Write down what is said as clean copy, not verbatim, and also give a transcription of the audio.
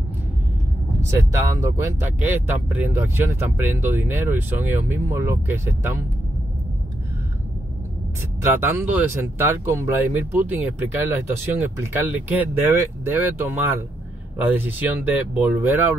Se está dando cuenta que están perdiendo acciones, están perdiendo dinero y son ellos mismos los que se están tratando de sentar con Vladimir Putin y explicarle la situación, explicarle que debe tomar la decisión de volver a